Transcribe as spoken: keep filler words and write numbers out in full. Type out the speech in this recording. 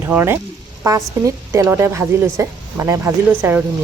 ধৰণে পাঁচ মিনিট তেলতে ভাজি লৈছে, মানে ভাজি লৈছে আৰু ধুনীয়া।